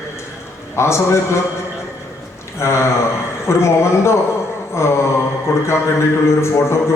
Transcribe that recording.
ആ സമയത്ത് ഒരു മൊമന്റോ കൊടുക്കാൻ വേണ്ടിയിട്ടുള്ള ഒരു ഫോട്ടോക്ക്.